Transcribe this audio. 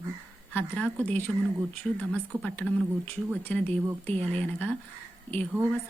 హద్రాకు దేశమును గూర్చియు దమస్కు పట్టణమును గూర్చియు వచ్చిన దేవోక్తి ఏలయనగా, యెహోవా.